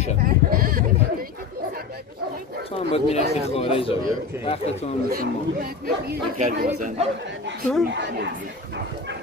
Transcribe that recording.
تو هم باید می‌رفتی خارج، وقت تو هم مثل ما. می‌کردی مثلا.